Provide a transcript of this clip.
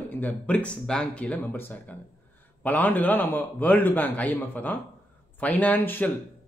இந்த BRICS bank கீழே மெம்பர்ஸாக இருக்காங்க. பல ஆண்டுகளாக நம்ம world bank IMF தான் ஃபைனான்ஷியல்